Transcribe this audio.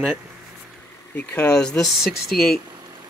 It because this 68